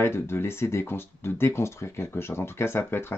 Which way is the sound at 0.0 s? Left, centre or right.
Left.